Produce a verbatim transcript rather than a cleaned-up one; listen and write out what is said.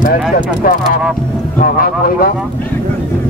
Match का दूसरा half आगाज होएगा।